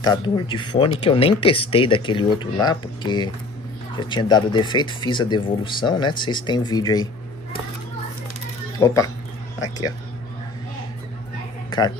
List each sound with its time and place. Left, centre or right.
0.0 s speech: centre
8.7 s speech: centre